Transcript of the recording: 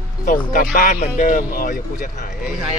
ส่งกลับบ้านเหมือนเดิมอ๋อเดี๋ยวครูจะถ่ายให้